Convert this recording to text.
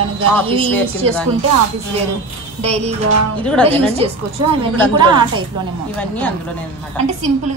ఇవి యూస్ చేసుకుంటే office wear డైలీగా ఇది కూడా యూస్ చేసుకోవచ్చు. అవన్నీ కూడా ఆ టైప్ లోనే. ఇవన్నీ అందులోనే అన్నమాట. అంటే సింపుల్.